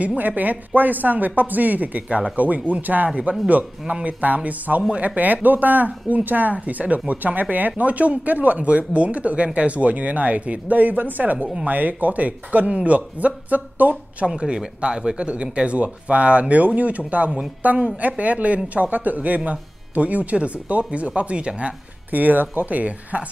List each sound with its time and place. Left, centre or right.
0.0 s speech: right
14.2 s a man's voice: right
22.1 s speech: right